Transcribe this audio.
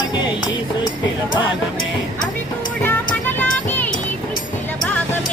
ఈ సృష్టిలో భాగమే. అవి కూడా మనలాగే ఈ సృష్టిలో భాగమే.